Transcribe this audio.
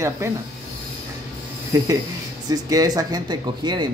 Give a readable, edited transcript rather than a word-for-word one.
Pena. Si es que esa gente cogiera y